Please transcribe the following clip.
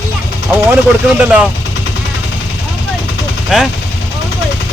അപ്പൊ ഓന് കൊടുക്കുന്നുണ്ടല്ലോ. ഏ?